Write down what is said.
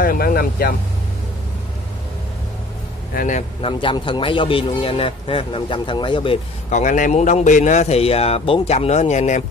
Em bán 500 anh em, 500 thân máy gió pin luôn nha anh em ha, 500 thân máy gió pin. Còn anh em muốn đóng pin á, thì 400 nữa nha anh em.